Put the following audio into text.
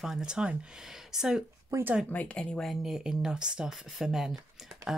Find the time. So we don't make anywhere near enough stuff for men.